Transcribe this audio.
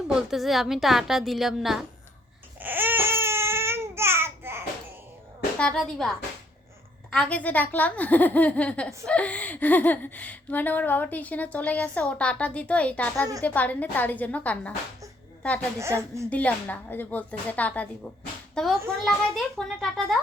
বলতেছে আমি টাটা দিলাম না। টাটা দিবা? আগে যে ডাকলাম, মানে ওর বাবা টিউশনে চলে গেছে, ও টাটা দিত, এই টাটা দিতে পারেনি, তারই জন্য কান্না। টাটা দিলাম না, ওই যে বলতেছে টাটা দিব। তবে ও ফোন লাগাই দিয়ে ফোনে টাটা দাও।